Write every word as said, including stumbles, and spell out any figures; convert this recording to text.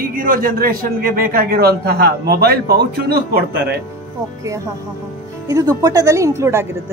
ಈಗಿರೋ ಜನರೇಷನ್ಗೆ ಬೇಕಾಗಿರುವಂತಹ ಮೊಬೈಲ್ ಪೌಚುನು ಕೊಡ್ತಾರೆ. ಓಕೆ, ಹಾ ಹಾ ಹಾ ಇದು ದುಪ್ಪಟ್ಟದಲ್ಲಿ ಇನ್ಕ್ಲೂಡ್ ಆಗಿರುತ್ತೆ.